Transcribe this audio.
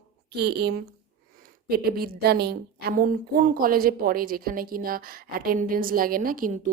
KM, পেটে বিদ্যা নেই, এমন কোন কলেজে পড়ে যেখানে কিনা অ্যাটেন্ডেন্স লাগে না, কিন্তু।